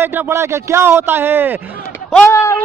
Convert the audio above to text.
देखना पड़ा कि क्या होता है। और।